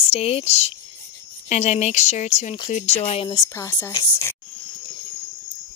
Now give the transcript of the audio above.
Stage, and I make sure to include joy in this process.